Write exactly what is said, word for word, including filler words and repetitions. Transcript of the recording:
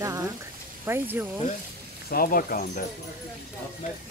Так, пойдем. Սավակ անդեր։